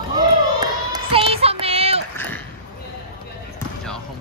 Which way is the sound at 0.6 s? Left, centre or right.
Centre.